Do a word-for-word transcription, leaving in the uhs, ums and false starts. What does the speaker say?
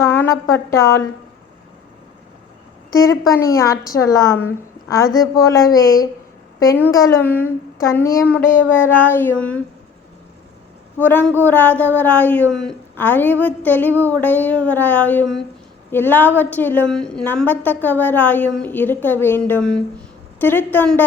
காணப்பட்டால் திருப்பணியாற்றலாம். அதுபோலவே பெண்களும் கண்ணியமுடையவராயும் புறங்கூறாதவராயும் அறிவுத் தெளிவுடையவராயும் எல்லாவற்றிலும் நம்பத்தக்கவராயும் இருக்க வேண்டும். திருத்தொண்டர்.